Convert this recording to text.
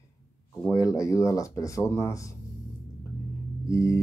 Cómo él ayuda a las personas. Y